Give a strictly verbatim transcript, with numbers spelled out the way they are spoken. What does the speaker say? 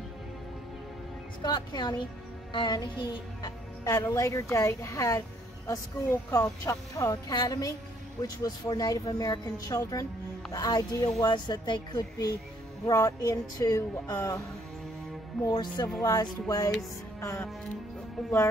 Scott County, and he, at a later date, had a school called Choctaw Academy, which was for Native American children. The idea was that they could be brought into uh, more civilized ways, uh, learn.